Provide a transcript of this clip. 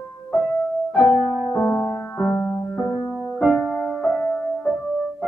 (no speech)